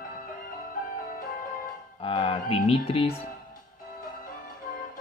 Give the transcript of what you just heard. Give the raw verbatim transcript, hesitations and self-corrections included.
A Dimitris.